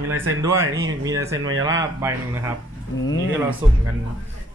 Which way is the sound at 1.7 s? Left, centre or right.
Centre.